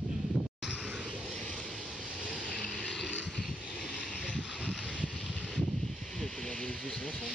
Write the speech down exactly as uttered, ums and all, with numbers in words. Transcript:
Ile to ja byłem z biznesem?